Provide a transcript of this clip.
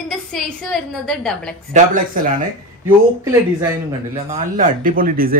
ഇതിന്റെ സൈസ് വരുന്നത് double X. Double XL ആണ്. യോക്കിലെ ഡിസൈനും കണ്ടില്ല, നല്ല അടിപൊളി ഡിസൈൻ.